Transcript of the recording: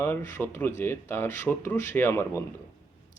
শত্রু যে, তার শত্রু সে আমার বন্ধু।